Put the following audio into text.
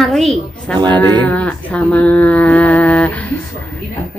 Mari sama apa.